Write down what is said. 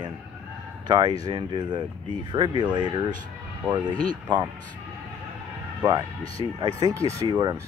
Ties into the defibrillators or the heat pumps. But you see, I think you see what I'm